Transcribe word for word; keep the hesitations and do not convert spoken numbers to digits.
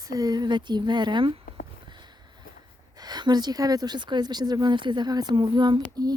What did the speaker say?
Z wetiwerem. Bardzo ciekawie to wszystko jest właśnie zrobione w tej zapachach, co mówiłam, i